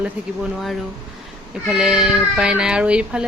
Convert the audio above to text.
থাকিব নোৱাৰোঁ। এইফালে উপায় নাই আৰু এইফালে।